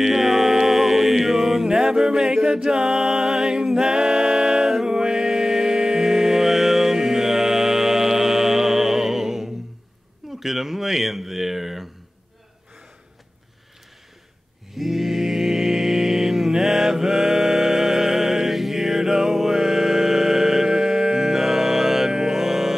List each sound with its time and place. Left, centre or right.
0.0 s music: centre
1.7 s music: centre
10.4 s speech: centre
14.8 s mantra: centre